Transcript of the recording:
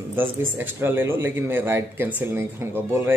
10-20 extra ले लो, लेकिन मैं राइड कैंसिल नहीं करूँगा। बोल रहे।